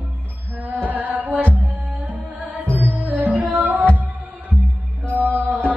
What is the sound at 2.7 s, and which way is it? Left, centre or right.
Music, right.